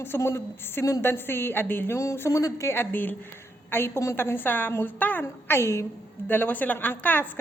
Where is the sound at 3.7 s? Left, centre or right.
Left.